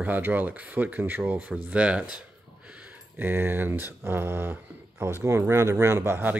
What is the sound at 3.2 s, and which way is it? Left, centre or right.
Speech, right.